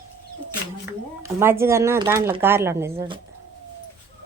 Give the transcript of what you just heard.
మజ్జిగన్న దాంట్లో గారెలు ఉన్నాయి చూడు.